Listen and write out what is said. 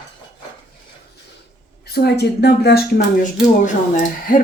Słuchajcie, dno blaszki mam już wyłożone.